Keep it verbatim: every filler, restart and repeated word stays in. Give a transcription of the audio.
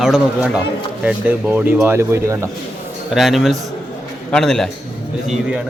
അവിടെ നോക്കുക, കണ്ടോ? ഹെഡ്, ബോഡി, വാല് പോയിട്ട് കണ്ടോ? ഒരു ആനിമൽസ് കാണുന്നില്ലേ? ഒരു ജീവിയാണ്.